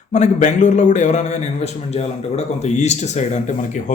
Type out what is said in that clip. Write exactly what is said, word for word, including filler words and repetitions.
మనకి బెంగళూరులో కూడా ఎవరైనా కానీ ఇన్వెస్ట్మెంట్ చేయాలంటే కూడా కొంత ఈస్ట్ సైడ్ అంటే మనకి.